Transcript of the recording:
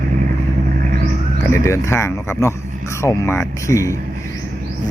ก็ได้เดินทางเนาะครับเนาะเข้ามาที่